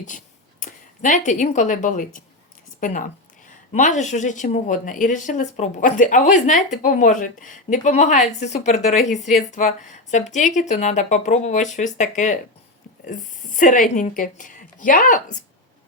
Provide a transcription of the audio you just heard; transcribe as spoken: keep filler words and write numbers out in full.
Знаєте, інколи болить спина. Мажеш уже чим угодно. І вирішила спробувати. А ви знаєте, поможе. Не допомагають ці супердорогі средства з аптеки, то треба попробувати щось таке середненьке. Я.